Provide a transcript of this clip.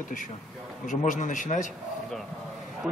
Еще. Уже можно начинать? Да.